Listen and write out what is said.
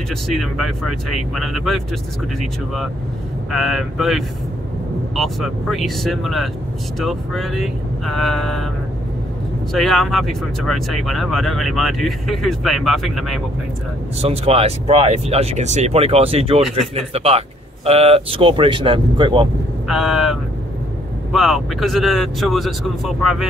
Just see them both rotate whenever they're both just as good as each other. Both offer pretty similar stuff, really. So yeah, I'm happy for them to rotate whenever. I don't really mind who's playing, but I think Lemay will play today. The sun's quite bright, as you can see. You probably can't see Jordan drifting into the back. Score prediction then, quick one. Well, because of the troubles that Scunthorpe are having,